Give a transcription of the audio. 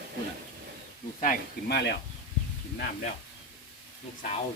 คุณน่ะ ลูกชายก็ขึ้นมาแล้ว กินน้ำแล้ว ลูกสาว